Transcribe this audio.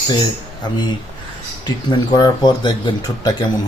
আমি ট্রিটমেন্ট করার পর দেখবেন ঠোঁটটা কেমন।